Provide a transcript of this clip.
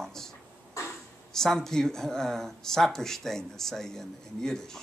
Saperstein, let's say in Yiddish.